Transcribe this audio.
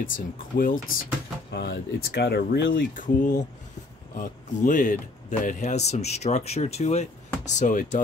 And quilts. It's got a really cool lid that has some structure to it, so it